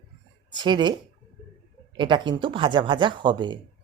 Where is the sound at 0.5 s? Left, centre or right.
Centre.